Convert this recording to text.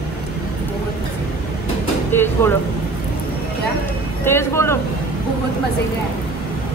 बहुत। तेज बोलो। क्या? तेज बोलो। बहुत मजे का है।